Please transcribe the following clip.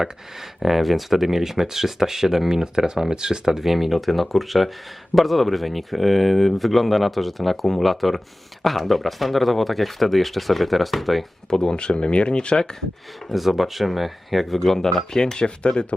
Tak? Więc wtedy mieliśmy 307 minut, teraz mamy 302 minuty. No kurczę, bardzo dobry wynik. Wygląda na to, że ten akumulator. Aha, dobra, standardowo tak jak wtedy jeszcze sobie teraz tutaj podłączymy mierniczek. Zobaczymy, jak wygląda napięcie. Wtedy to